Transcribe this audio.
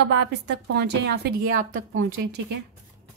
अब आप इस तक पहुंचे या फिर ये आप तक पहुंचे, ठीक है।